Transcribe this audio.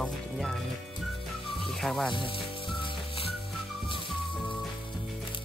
องกินหญ้านี่ ที่ข้างบ้านนะครับ